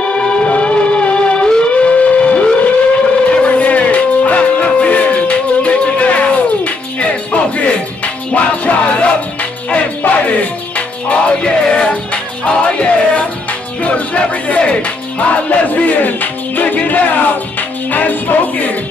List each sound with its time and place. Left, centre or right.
0.1 s music: centre
15.7 s music: left